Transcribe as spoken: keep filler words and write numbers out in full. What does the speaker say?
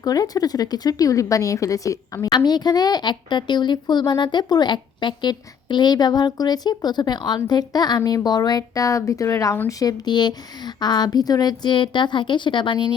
করে ছোট ছোট কিছু টিউলিপ বানিয়ে ফেলেছি। আমি আমি এখানে একটা টিউলিপ ফুল বানাতে পুরো এক প্যাকেট ক্লে ব্যবহার করেছি। প্রথমে অর্ধেকটা আমি বড় একটা ভিতরে রাউন্ড শেপ দিয়ে ভিতরে যেটা থাকে সেটা বানিয়ে।